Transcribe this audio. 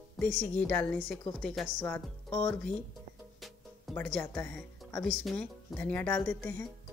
देसी घी डालने से कोफ्ते का स्वाद और भी बढ़ जाता है। अब इसमें धनिया डाल देते हैं।